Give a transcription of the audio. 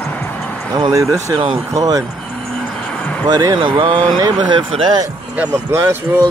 I'm gonna leave this shit on record. But they in the wrong neighborhood for that. I got my blunts rolled.